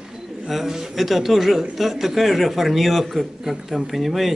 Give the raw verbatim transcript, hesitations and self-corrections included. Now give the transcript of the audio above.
Это тоже та, такая же оформиловка, как там, понимаете.